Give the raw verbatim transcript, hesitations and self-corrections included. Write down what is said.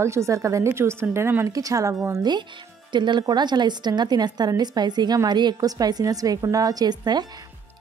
చూసారు కదండి, చూస్తుంటేనే మనకి చాలా బాగుంది. పిల్లలు కూడా చాలా ఇష్టంగా తినేస్తారండి స్పైసీగా, మరీ ఎక్కువ స్పైసీనెస్ వేయకుండా చేస్తే.